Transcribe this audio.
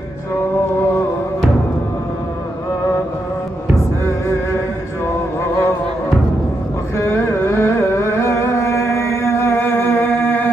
جانم، حسین جان.